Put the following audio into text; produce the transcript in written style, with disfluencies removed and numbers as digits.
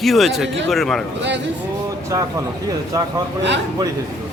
কি হয়েছে, কি করে মারা গেল? ও চা খালো, ঠিক আছে, চা খাওয়ার পরে সুপারি খেয়েছিল।